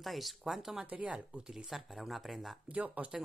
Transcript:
Preguntáis cuánto material utilizar para una prenda. Yo os tengo